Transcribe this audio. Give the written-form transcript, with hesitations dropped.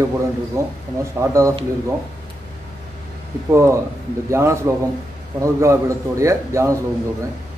போடணும்னு இருக்கோம். அதனால் ஷார்ட்டாக தான் சொல்லியிருக்கோம். இப்போது இந்த தியான ஸ்லோகம், வனதுர்கா பீடத்தோடைய தியான ஸ்லோகம் சொல்கிறேன்.